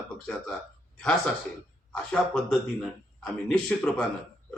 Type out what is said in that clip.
पक्षाचा ध्यास असेल, अशा पद्धतीनं आम्ही निश्चित रूपानं.